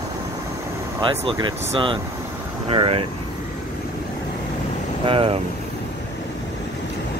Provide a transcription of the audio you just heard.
Oh, that's looking at the sun. All right.